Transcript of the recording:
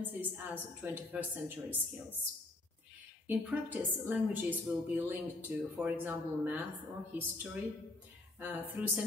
As 21st century skills. In practice, languages will be linked to, for example, math or history through.